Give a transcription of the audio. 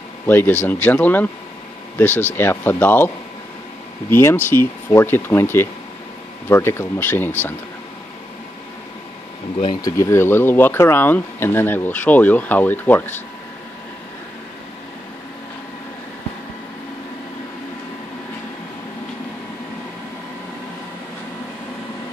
Ladies and gentlemen, this is a Fadal VMC 4020 Vertical Machining Center. I'm going to give you a little walk around and then I will show you how it works.